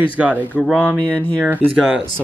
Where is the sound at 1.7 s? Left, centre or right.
Centre.